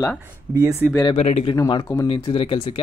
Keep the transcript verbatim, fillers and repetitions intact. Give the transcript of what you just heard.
B S C ಬೇರೆ ಬೇರೆ ಡಿಗ್ರಿನೂ ಮಾಡ್ಕೊಂಬಂದು ನಿಂತಿದ್ರೆ ಕೆಲಸಕ್ಕೆ.